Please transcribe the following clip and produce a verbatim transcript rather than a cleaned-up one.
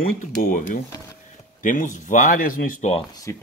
Muito boa, viu? Temos várias no estoque. Se